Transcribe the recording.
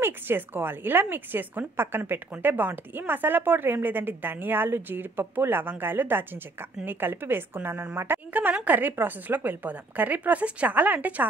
Mix చేసుకోవాలి. ఇలా mix చేసుకుని పక్కన పెట్టుకుంటే బాగుంటుంది. ఈ మసాలా పౌడర్ ఏం లేదండి, ధనియాలు, జీడిపప్పు, లవంగాయలు, దాల్చిన చెక్క అన్ని కలిపి వేసుకున్నాను అనమాట. ఇంకా మనం కర్రీ ప్రాసెస్లోకి వెళ్ళిపోదాం. కర్రీ ప్రాసెస్ చాలా అంటే చాలా